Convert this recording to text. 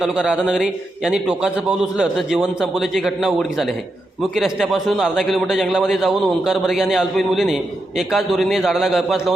तालुका राधानगरी यांनी टोकाचं पाऊल उचलत जीवन संपवल्याची घटना उघडकीस आली आहे. मुख्य रस्त्यापासून अर्धा किलोमीटर जंगलामध्ये जाऊन ओंकार बर्गे आणि अल्पवयीन मुलीने एकाच दोरीने झाडाला गळफास लावून.